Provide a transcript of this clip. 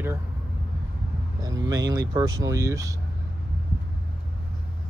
And mainly personal use.